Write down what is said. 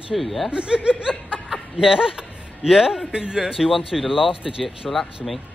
2, yeah? Yeah? Yeah? Yeah. 212, the last digit, just relax for me.